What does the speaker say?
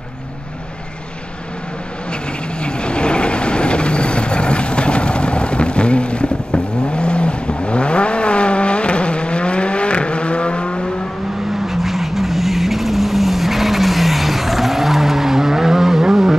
(no speech)